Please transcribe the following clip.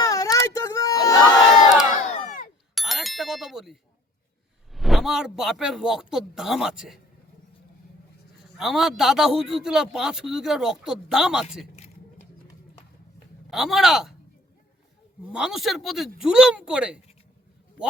আর একটা কথা বলি, আমার বাপের রক্ত দাম আছে, আমার দাদা হুজুর পাঁচ হুজুরের রক্ত দাম আছে। আমরা মানুষের প্রতি জুলুম করে।